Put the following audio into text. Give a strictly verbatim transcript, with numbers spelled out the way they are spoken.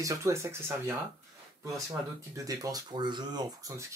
C'est surtout à ça que ça servira. Potentiellement à d'autres types de dépenses pour le jeu en fonction de ce qui